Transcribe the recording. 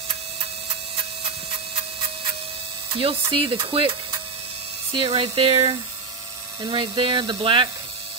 You'll see the quick, see it right there and right there, the black.